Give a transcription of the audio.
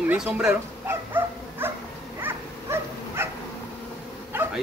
Mi sombrero. Ahí.